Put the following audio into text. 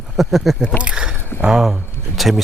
아, 재밌.